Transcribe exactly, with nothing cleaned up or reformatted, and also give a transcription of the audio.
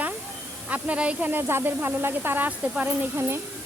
আপনারা এখানে যাদের ভালো লাগে তারা আসতে পারেন এখানে।